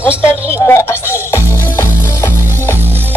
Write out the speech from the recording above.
Gusta el ritmo así.